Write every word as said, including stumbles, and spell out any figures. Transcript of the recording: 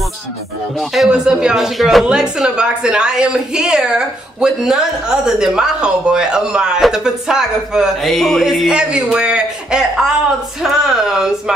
Hey, what's up, y'all? It's your girl Lex in the Box, and I am here with none other than my homeboy, Ahmad, the photographer, hey. Who is everywhere at all times. My